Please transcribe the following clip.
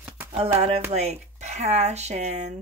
A lot of like passion.